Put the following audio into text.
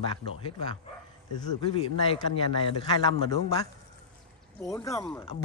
Bạc đổ hết vào. Thì thực sự quý vị, hôm nay căn nhà này được 25 mà đúng không bác? 4 năm rồi.